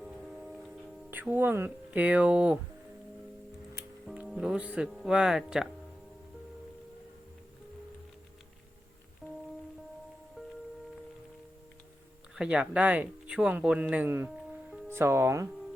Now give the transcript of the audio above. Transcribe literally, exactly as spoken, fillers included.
ช่วงเอว รู้สึกว่าจะ ขยับได้ช่วงบนหนึ่ง สอง